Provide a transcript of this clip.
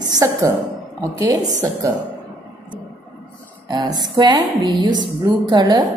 Circle. Okay, circle. Square, we use blue color.